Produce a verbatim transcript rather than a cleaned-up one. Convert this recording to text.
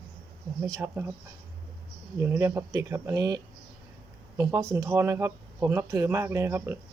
ไม่ชัดนะครับ อยู่ในเลี่ยมพลาสติกครับ อันนี้ หลวงพ่อสุนทรนะครับ ผมนับถือมากเลยนะครับ